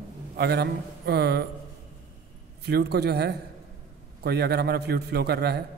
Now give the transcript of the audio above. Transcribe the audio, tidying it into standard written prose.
अगर हम फ्लूइड को जो है, कोई अगर हमारा फ्लूइड फ्लो कर रहा है।